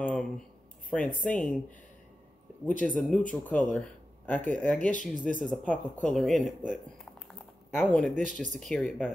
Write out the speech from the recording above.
Francine, which is a neutral color. I could, I guess, use this as a pop of color in it, but I wanted this just to carry it by